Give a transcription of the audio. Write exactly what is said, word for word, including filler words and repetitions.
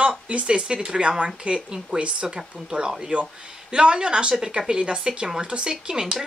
Gli stessi ritroviamo anche in questo, che è appunto l'olio. L'olio nasce per capelli da secchi e molto secchi, mentre